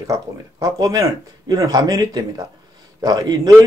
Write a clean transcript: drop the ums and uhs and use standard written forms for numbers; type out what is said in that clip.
갖고 옵니다. 갖고 오면은 이런 화면이 뜹니다. 자, 이 null.